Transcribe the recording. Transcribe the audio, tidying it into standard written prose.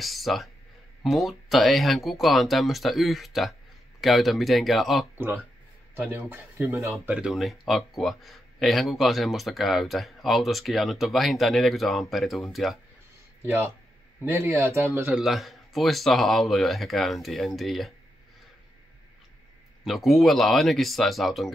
Mutta eihän kukaan tämmöistä yhtä käytä mitenkään akkuna tai niinku 10 amperitunnin akkua. Eihän kukaan semmoista käytä. Autoskia nyt on vähintään 40 amperituntia. Ja neljää tämmöisellä voisi saada auto jo ehkä käyntiin, en tiedä. No kuuella ainakin saisi auton.